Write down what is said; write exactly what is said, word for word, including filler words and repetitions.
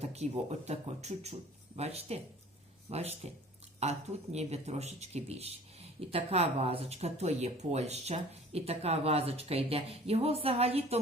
Такі во, от тако, чуть-чуть. Бачите? Бачите? А тут ніби трошечки більше. І така вазочка, то є Польща, і така вазочка йде. Його взагалі-то.